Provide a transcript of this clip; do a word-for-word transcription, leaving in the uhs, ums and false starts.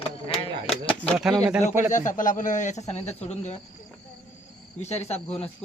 बथाना मैदान पडत. लवकरच या सापाला आपण याच्या सानिध्यात सोडून देऊया. विषारी साप घेऊन.